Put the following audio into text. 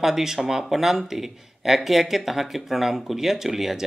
সমাপনান্তে একে একে তাহাকে প্রণাম করিয়া চলিয়া যায়।